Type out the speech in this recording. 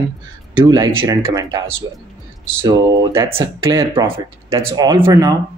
Do like, share and comment as well. So that's a clear profit. That's all for now.